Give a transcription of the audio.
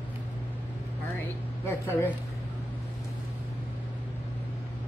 All right. That's all right.